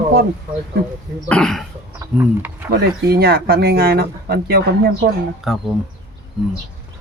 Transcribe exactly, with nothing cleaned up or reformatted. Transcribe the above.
คน อืม บ่ได้ตียากฝันง่ายๆเนาะฝันเกี่ยวกับเฮียนคนนะ ครับผม อืม